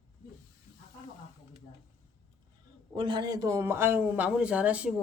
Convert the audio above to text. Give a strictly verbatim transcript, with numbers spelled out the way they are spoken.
올 한 해도 뭐 아유 마무리 잘하시고.